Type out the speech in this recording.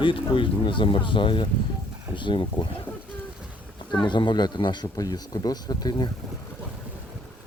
Влітку і не замерзає взимку. Тому замовляйте нашу поїздку до святині.